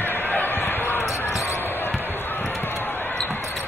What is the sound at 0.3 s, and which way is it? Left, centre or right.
Basketball bounce, left.